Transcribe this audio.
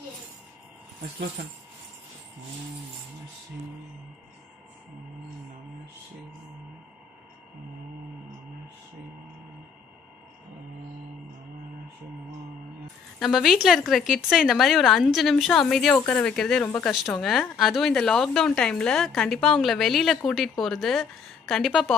Eyes close பண்ணு. ஓம் நம சிவாய, ஓம் நம சிவாய, ஓம் நம சிவாய, ஓம் நம சிவாய. நம்ம வீட்டில் இருக்கிற கிட்ஸை இந்த மாதிரி ஒரு 5 நிமிஷம் அமைதியாக உட்கார வைக்கிறதே ரொம்ப கஷ்டங்க. அதுவும் இந்த லாக்டவுன் டைமில் கண்டிப்பாக அவங்கள வெளியில் கூட்டிகிட்டு போகிறது கண்டிப்பாக.